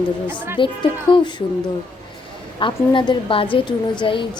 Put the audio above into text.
দেখতে খুব সুন্দর। আপনাদের বাজেট অনুযায়ী।